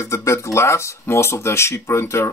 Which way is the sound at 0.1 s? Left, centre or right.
Left.